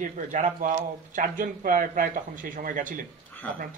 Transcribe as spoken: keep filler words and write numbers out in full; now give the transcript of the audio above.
যারা চারজন প্রায় প্রায় তখন সেই সময় গেছিলেন আপনার।